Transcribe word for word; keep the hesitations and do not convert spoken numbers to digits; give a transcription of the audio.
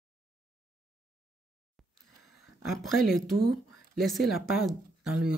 Après les tours, laissez la pâte dans le